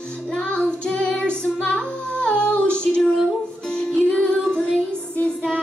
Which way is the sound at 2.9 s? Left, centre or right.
Centre.